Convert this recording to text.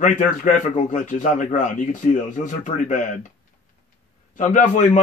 Right there's graphical glitches on the ground. You can see those. Those are pretty bad. So I'm definitely